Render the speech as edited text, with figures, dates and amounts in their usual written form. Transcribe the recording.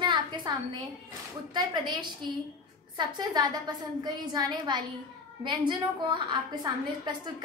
मैं आपके सामने उत्तर प्रदेश की सबसे ज़्यादा पसंद करी जाने वाली व्यंजनों को आपके सामने प्रस्तुत।